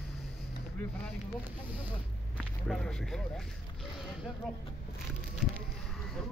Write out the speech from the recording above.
Ferrari con rojo. Pero sí.